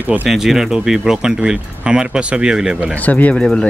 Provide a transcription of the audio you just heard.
होते हैं, जीरा डोबी, ब्रोकन ट्विल, हमारे पास सभी अवेलेबल है। सभी अवेलेबल।